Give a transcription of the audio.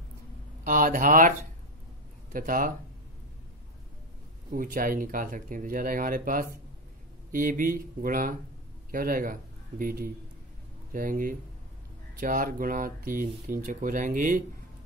आधार तथा ऊंचाई निकाल सकते हैं। तो क्या जाएगा हमारे पास AB गुणा क्या हो जाएगा BD जाएंगे 4 गुणा 3, 3 चौक हो जाएंगे।